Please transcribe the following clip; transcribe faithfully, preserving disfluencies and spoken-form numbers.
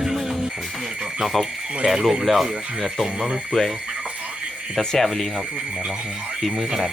น้องเขาแปรรูปแล้วเนื้อต้มมาเปื่อยๆแต่แซ่บอีหลีครับเดี๋ยวลองฝีมือขนาด